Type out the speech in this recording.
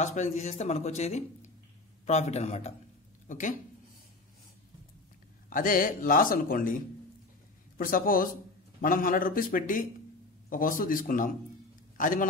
Cost price తీసేస్తే మనకు వచ్చేది ప్రాఫిట్ అనమాట. ఓకే, అదే లాస్ అనుకోండి. ఇప్పుడు సపోజ్ మనం 100 రూపీస్ పెట్టి ఒక వస్తువు తీసుకున్నాం, అది మనం